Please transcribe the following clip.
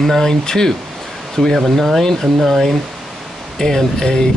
9, 2. So we have a 9, a 9, and a